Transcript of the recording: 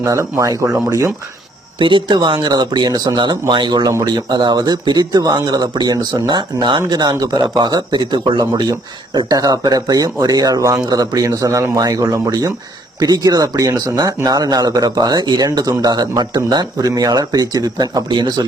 சொன்னாலும் வாங்கிக்கொள்ள முடியும். பிரித்து வாங்குறது அப்படி என்று சொன்னாலும் வாங்கிக்கொள்ள முடியும். அதாவது பிரித்து வாங்குறது அப்படி என்று சொன்னால் 4 4 பிறப்பாக பிரித்து கொள்ள முடியும். எட்டகா பிறப்பையும் ஒரே ஆள் வாங்குறது அப்படின்னு சொன்னாலும் வாங்கிக்கொள்ள முடியும். பிரிக்கிறது அப்படின்னு சொன்னால் 4 4 பிறப்பாக 2 துண்டாக மட்டும்தான் உரிமையாளர் பிரித்து விற்பேன் அப்படின்னு சொல்லி.